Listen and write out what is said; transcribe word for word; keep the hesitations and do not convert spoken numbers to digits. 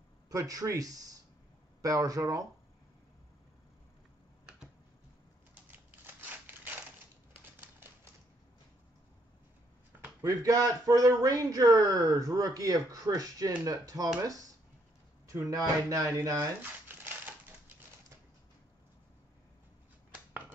Patrice Bergeron. We've got for the Rangers, rookie of Christian Thomas to nine ninety-nine.